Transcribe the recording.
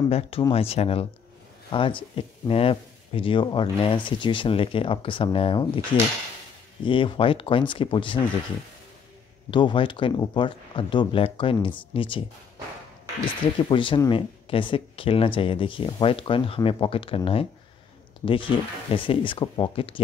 Back to my channel. आज एक नया वीडियो और नया सिचुएशन लेके आपके सामने आया हूँ। देखिए ये वाइट कॉइन्स की पोजीशन देखिए, दो वाइट कॉइन ऊपर और दो ब्लैक कॉइन नीचे। इस तरह की पोजीशन में कैसे खेलना चाहिए। देखिए वाइट कॉइन हमें पॉकेट करना है, तो देखिए कैसे इसको पॉकेट किया।